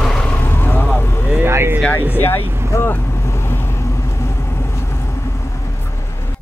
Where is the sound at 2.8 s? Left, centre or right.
Left.